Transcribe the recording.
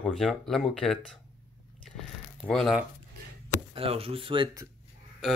Revient la moquette. Voilà. Alors, je vous souhaite.